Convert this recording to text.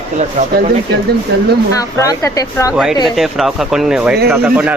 Frock ಕತೆ, frock. White ಗತೆ frock ಹಾಕೊಂಡು, ವೈಟ್ ಫ್ರಾಕ್ ಹಾಕೊಂಡ.